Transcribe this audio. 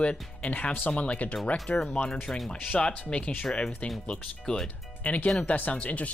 It and have someone like a director monitoring my shot, making sure everything looks good. And again, if that sounds interesting,